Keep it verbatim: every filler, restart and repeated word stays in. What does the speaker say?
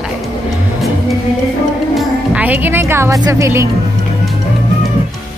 आहे की नाही गावाचं फिलिंग?